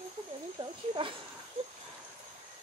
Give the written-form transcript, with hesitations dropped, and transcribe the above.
Não fodeu, então tirar.